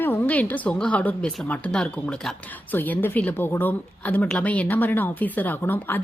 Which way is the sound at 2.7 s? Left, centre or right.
Left.